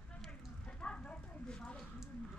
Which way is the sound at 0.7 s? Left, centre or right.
Left.